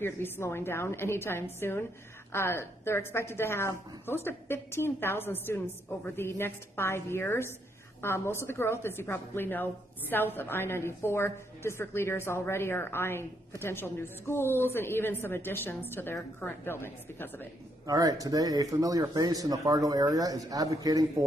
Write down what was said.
Appear to be slowing down anytime soon. They're expected to have close to 15,000 students over the next 5 years. Most of the growth, as you probably know, south of I-94. District leaders already are eyeing potential new schools and even some additions to their current buildings because of it. All right, today a familiar face in the Fargo area is advocating for